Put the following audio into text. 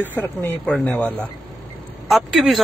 फर्क नहीं पड़ने वाला। आपकी भी।